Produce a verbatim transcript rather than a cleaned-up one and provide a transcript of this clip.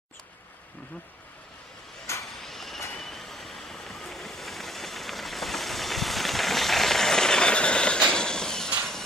Mm-hmm.